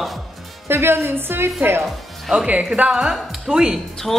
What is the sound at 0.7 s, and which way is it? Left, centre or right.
A woman's voice, right.